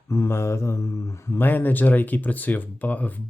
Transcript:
менеджера, який працює в